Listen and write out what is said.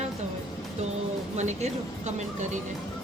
બનાવતા હોય તો મને કહેજો કમેન્ટ કરીને.